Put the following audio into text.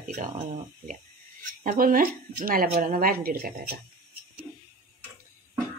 അധികം ഇല്ല. അപ്പോൾ ഒന്ന് നല്ലപോലെ ഒന്ന് വരണ്ടിയെടുക്കട്ടെ കേട്ടോ.